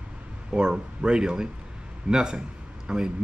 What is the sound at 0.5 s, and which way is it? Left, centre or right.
A man's voice, right.